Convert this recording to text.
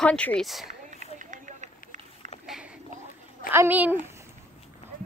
Countries. I mean,